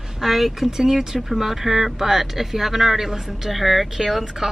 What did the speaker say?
I continue to promote her, but if you haven't already listened to her, Kaylin's